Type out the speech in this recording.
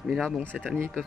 Mais là, bon, cette année, ils peuvent